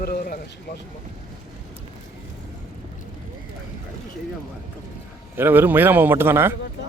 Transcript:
ஏன்னா வெறும் மைதா மாவு மட்டும்தானே?